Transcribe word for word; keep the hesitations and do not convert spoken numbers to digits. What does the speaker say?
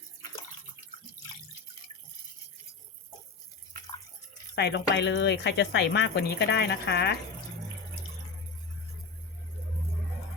ใส่ลงไปเลย ใครจะใส่มากกว่านี้ก็ได้นะคะ